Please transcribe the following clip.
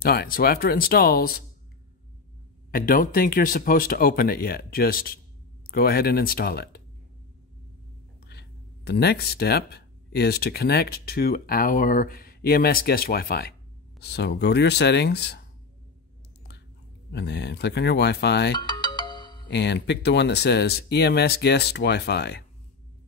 All right, so after it installs, I don't think you're supposed to open it yet. Just go ahead and install it. The next step is to connect to our EMS guest Wi-Fi. So go to your settings and then click on your Wi-Fi and pick the one that says EMS guest Wi-Fi.